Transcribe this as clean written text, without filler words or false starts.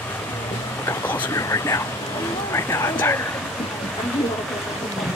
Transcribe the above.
Look how close we are right now. Right now, that tiger.